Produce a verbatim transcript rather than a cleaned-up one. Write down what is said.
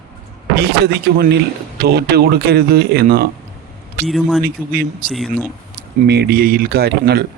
ഈ ചതിക്ക് മുന്നിൽ തോറ്റു കൊടുക്കരുത് എന്ന് തീരുമാനിക്കുകയും ചെയ്യുന്നു. മീഡിയയിൽ കാര്യങ്ങൾ.